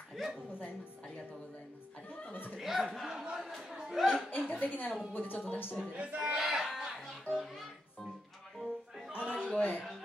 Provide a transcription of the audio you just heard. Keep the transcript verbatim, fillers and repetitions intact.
ありがとうございます。ありがとうございます。ありがとうございます。演歌的なのもここでちょっと出しといてね。天城越え。